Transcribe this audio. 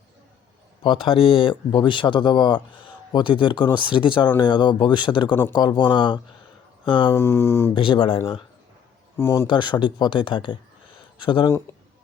পথ হারিয়ে ভবিষ্যৎ অথবা অতীতের কোনো স্মৃতিচারণে অথবা ভবিষ্যতের কোনো কল্পনা ভেসে বেড়ায় না, মন তার সঠিক পথেই থাকে। সুতরাং।